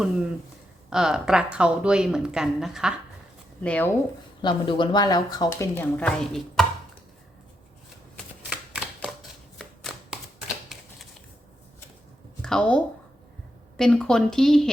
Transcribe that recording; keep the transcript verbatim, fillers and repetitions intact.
คุณ รักเขาด้วยเหมือนกันนะคะ แล้วเรามาดูกันว่าแล้วเขาเป็นอย่างไรอีก เขา เป็นคนที่